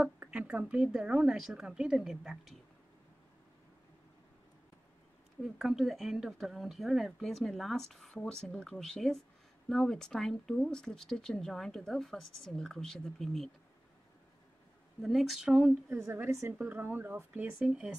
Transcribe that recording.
And complete the round. I shall complete and get back to you. We've come to the end of the round here. I have placed my last 4 single crochets. Now it's time to slip stitch and join to the first single crochet that we made. The next round is a very simple round of placing a